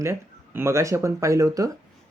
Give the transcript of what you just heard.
मगाशी आपण पाहिलं होतं.